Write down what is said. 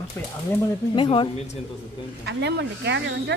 Hablemosle, pues. Mejor. 5170. Hablemosle, que hable don George.